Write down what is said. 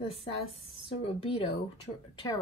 The Sassarubido Tarot.